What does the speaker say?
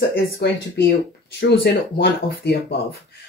Is going to be choosing one of the above.